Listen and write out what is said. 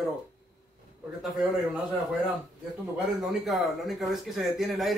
Porque está feo el aironazo de afuera. Y estos lugares, la única vez que se detiene el aire.